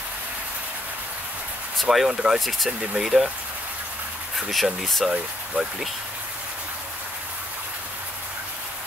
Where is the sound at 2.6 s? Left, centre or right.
Centre.